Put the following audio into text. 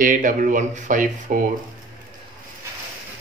A1154.